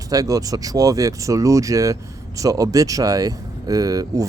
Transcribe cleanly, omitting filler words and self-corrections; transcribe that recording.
Tego, co człowiek, co ludzie, co obyczaj.